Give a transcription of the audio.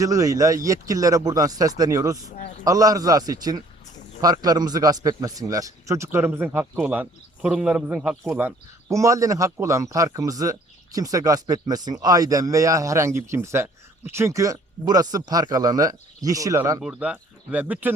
Aracılığıyla yetkililere buradan sesleniyoruz. Allah rızası için parklarımızı gasp etmesinler. Çocuklarımızın hakkı olan, torunlarımızın hakkı olan, bu mahallenin hakkı olan parkımızı kimse gasp etmesin. Aydem veya herhangi bir kimse. Çünkü burası park alanı, yeşil alan burada ve bütün